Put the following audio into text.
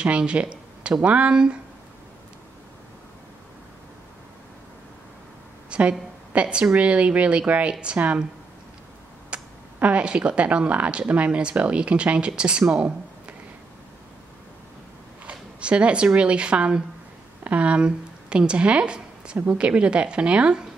Change it to 1. So that's a really, really great, I've actually got that on large at the moment as well. You can change it to small. So that's a really fun thing to have. So we'll get rid of that for now.